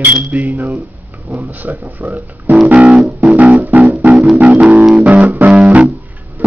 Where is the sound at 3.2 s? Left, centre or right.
Right.